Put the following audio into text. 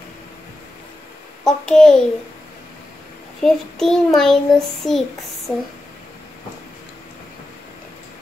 Okay. 15 minus 6.